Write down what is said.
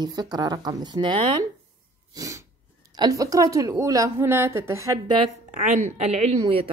فقرة رقم 2. الفقرة الأولى هنا تتحدث عن العلم.